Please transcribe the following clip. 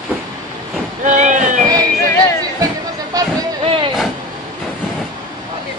¡Ey!